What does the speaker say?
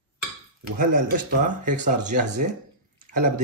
وهلا القشطة هيك صارت جاهزة. هلا بدي.